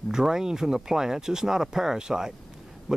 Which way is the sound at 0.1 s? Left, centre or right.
Centre.